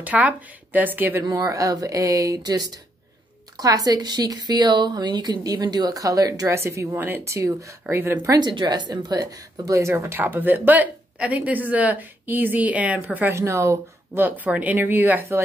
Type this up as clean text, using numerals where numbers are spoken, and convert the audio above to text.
Top does give it more of a just classic chic feel. I mean, you can even do a colored dress if you wanted to, or even a printed dress and put the blazer over top of it. But I think this is a easy and professional look for an interview. I feel like.